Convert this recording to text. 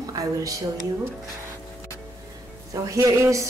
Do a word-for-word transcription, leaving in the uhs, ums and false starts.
I will show you. So here is